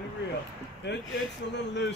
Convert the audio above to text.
Reel. It's a little loose.